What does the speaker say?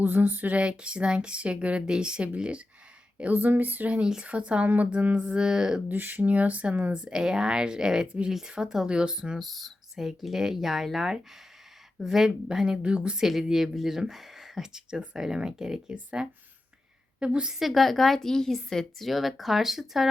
Uzun süre kişiden kişiye göre değişebilir. Uzun bir süre hani iltifat almadığınızı düşünüyorsanız eğer, evet, bir iltifat alıyorsunuz sevgili yaylar ve hani duygu seli diyebilirim açıkça söylemek gerekirse. Ve bu size gayet iyi hissettiriyor ve karşı taraf